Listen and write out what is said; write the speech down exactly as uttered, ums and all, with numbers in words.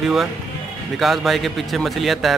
View है। विकास भाई के पीछे मछलियाँ तैर।